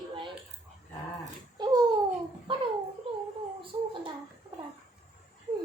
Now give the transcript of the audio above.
ไว้ จ้า โอ้ปะโดปะโดปะโดสู้กันดาปะดา